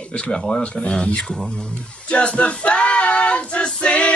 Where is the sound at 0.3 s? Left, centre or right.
Centre.